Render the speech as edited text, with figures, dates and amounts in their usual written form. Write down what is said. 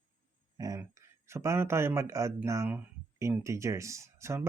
Ayan. So, paano tayo mag-add ng integers? So,